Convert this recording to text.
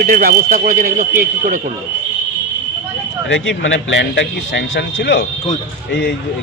এর ব্যবস্থা করেছেন, এগুলো কে কি করে করলো? এটা কি মানে প্ল্যানটা কি স্যাংশন ছিল? কোনটা? এই।